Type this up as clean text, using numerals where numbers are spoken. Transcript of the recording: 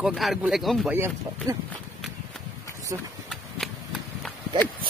गाड गुलेको पनि भइहाल्छ होइन। सो।